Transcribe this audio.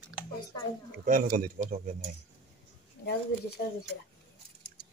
Bukan lu kan di kosong kene. Ya aku jajal wis.